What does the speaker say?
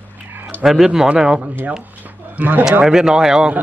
Em biết món này không? Măng héo. Em biết nó héo không?